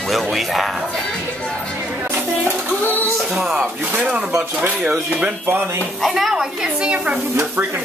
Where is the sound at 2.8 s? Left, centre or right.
Left.